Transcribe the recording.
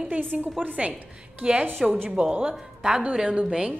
95%, que é show de bola, tá durando bem.